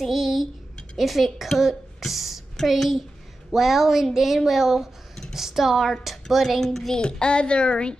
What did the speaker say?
See if it cooks pretty well, and then we'll start putting the other